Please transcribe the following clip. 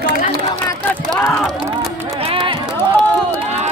Dolan 200 dong.